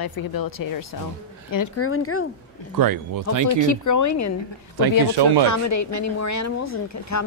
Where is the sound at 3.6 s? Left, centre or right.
Left.